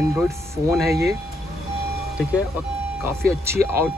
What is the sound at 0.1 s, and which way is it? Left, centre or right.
Speech, centre.